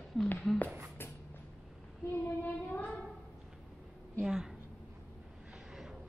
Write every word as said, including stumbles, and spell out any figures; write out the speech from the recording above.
Mm-hmm. Another one? Yeah.